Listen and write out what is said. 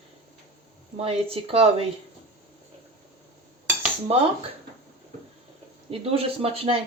Має цікавий смак і дуже смачненький.